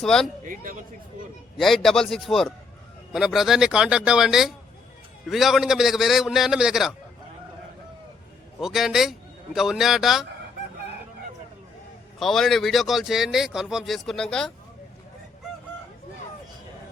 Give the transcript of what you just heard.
1 8664. మన బ్రదర్ని కాంటాక్ట్ అవ్వండి. ఇవి కాకుండా ఇంకా మీ దగ్గర వేరే ఉన్నాయన్న మీ దగ్గర? ఓకే అండి, ఇంకా ఉన్నాయట. కావాలంటే వీడియో కాల్ చేయండి, కన్ఫర్మ్ చేసుకున్నాక.